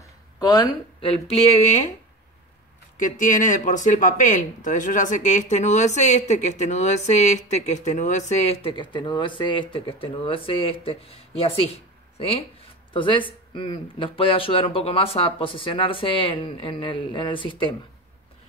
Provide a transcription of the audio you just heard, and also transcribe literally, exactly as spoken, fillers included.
con el pliegue que tiene de por sí el papel. Entonces yo ya sé que este nudo es este, que este nudo es este, que este nudo es este, que este nudo es este, que este nudo es este, y así, ¿sí? Entonces mmm, los puede ayudar un poco más a posicionarse en, en el, en el sistema.